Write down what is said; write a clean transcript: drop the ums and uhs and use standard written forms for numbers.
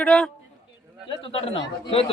ಕೇಳ್ತೀವಿ ತಡ್ರಿ ನಾವು. ಕೇಳ್ತೀವಿ.